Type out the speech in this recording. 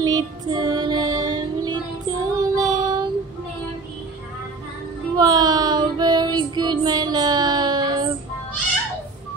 Little lamb, little lamb. Wow, very good, my love.